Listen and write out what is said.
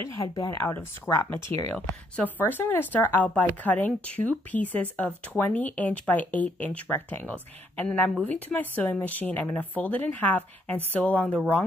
Headband out of scrap material. So first I'm going to start out by cutting two pieces of 20 inch by 8 inch rectangles, and then I'm moving to my sewing machine. I'm going to fold it in half and sew along the wrong